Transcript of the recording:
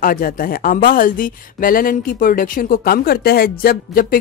आ जाता है। आंबा हल्दी मेलानिन की प्रोडक्शन को कम करता है। जब जब।